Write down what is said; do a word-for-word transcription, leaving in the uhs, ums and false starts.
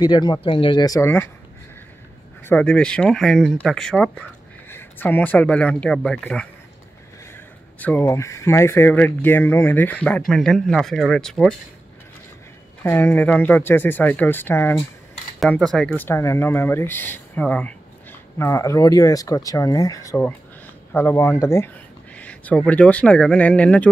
Period మొత్తం enjoy చేసేవాళ్ళం. So అది విషయం. And tuck shop సమోసాలు భలే ఉంటాయి అబ్బా ఇక్కడ. So my favourite game room ఇది, బ్యాడ్మింటన్ నా favourite sport. And ఇదంతా వచ్చేసి సైకిల్ స్టాండ్, ఇదంతా సైకిల్ స్టాండ్, ఎన్నో మెమరీస్. నా రోడియో వేసుకొచ్చేవాడిని. సో చాలా బాగుంటుంది. సో ఇప్పుడు చూస్తున్నారు కదా, నేను నిన్న చూ.